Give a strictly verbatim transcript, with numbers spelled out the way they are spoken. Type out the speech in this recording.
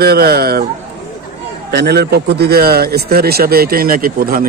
প্যানেলের পক্ষ থেকে ইশতেহার হিসাবে এটাই নাকি প্রধান।